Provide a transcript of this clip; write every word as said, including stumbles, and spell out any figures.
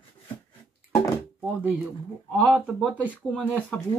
Pode, bota, bota espuma nessa bucha.